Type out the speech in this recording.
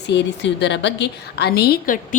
ಸೇರಿಸುವುದರ ಬಗ್ಗೆ ಅನೇಕ.